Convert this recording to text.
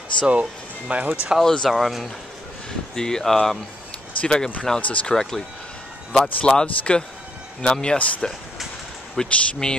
So my hotel is on the, see if I can pronounce this correctly, Václavské náměstí, which means